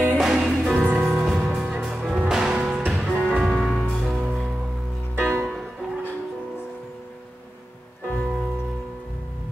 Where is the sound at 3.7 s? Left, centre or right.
Centre.